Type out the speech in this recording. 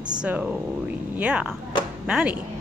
So yeah, Maddie.